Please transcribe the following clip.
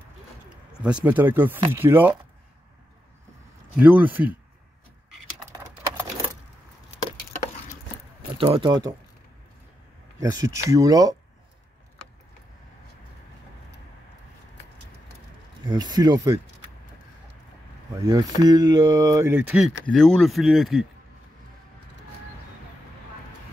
Elle va se mettre avec un fil qui est là. Il est où le fil? Attends, attends, attends. Il y a ce tuyau-là. Il y a un fil en fait. Il y a un fil électrique. Il est où le fil électrique?